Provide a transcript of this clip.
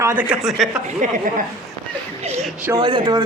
সবাই দেখতেছে। সবাই দেখতে পারে।